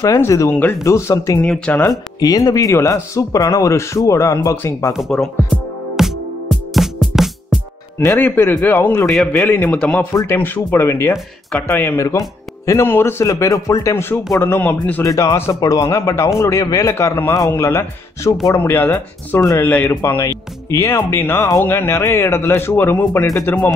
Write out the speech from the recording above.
Friends, இது உங்கள் do something new channel. இந்த வீடியோவில் சூப்பரான ஒரு ஷூவோட அன்பாக்சிங் பார்க்க போகிறோம். நிறைய பேருக்கு அவங்களுடைய வேலை நிமித்தமாக full time shoe போட வேண்டிய கட்டாயம் இருக்கும். இன்னும் ஒரு சில பேர் full time shoe போடணும் அப்படின்னு சொல்லிட்டு ஆசைப்படுவாங்க. பட் அவங்களுடைய வேலை காரணமாக அவங்களால ஷூ போட முடியாத சூழ்நிலையில் இருப்பாங்க. ஏன் அப்படின்னா அவங்க நிறைய இடத்துல ஷூவை ரிமூவ் பண்ணிட்டு திரும்ப